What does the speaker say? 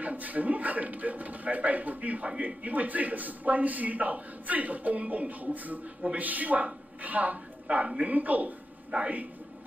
很诚恳的来拜托立法院，因为这个是关系到这个公共投资，我们希望它能够来。